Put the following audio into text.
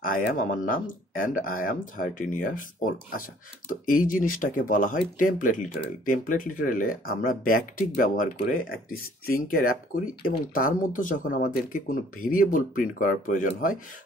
I am আমার নাম and I am 13 years old. আচ্ছা, তো এই জিনিসটাকে বলা হয় template literal. Template লিটারেলে আমরা ব্যাকটিক ব্যবহার করে একটি স্ট্রিংকে র্যাপ করি এবং তার মধ্যে যখন আমাদেরকে কোনো ভেরিয়েবল প্রিন্ট করার প্রয়োজন হয়,